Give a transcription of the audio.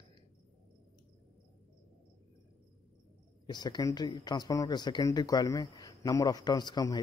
इस secondary transformer के secondary coil में number of turns कम है।